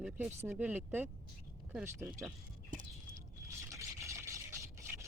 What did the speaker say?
Hepsini birlikte karıştıracağım.